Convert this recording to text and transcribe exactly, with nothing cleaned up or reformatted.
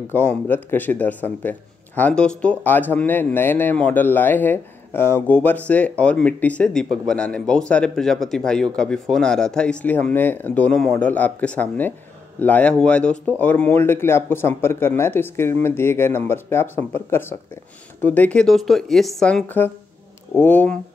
गौ अमृत कृषि दर्शन पे। हाँ दोस्तों, आज हमने नए नए मॉडल लाए हैं गोबर से और मिट्टी से दीपक बनाने। बहुत सारे प्रजापति भाइयों का भी फ़ोन आ रहा था, इसलिए हमने दोनों मॉडल आपके सामने लाया हुआ है दोस्तों। और मोल्ड के लिए आपको संपर्क करना है तो स्क्रीन में दिए गए नंबर पे आप संपर्क कर सकते हैं। तो देखिए दोस्तों, ये शंख, ओम।